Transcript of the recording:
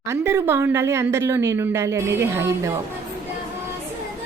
అందరూ బాగుండాలి, అందరిలో నేను ఉండాలి అనేది హైందవం.